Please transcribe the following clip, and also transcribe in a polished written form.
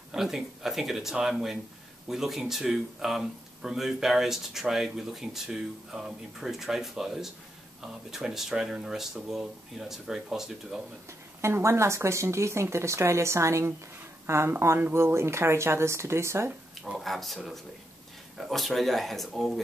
And I think at a time when we're looking to remove barriers to trade, we're looking to improve trade flows between Australia and the rest of the world, it's a very positive development. And one last question, do you think that Australia signing on will encourage others to do so? Oh, absolutely. Australia has always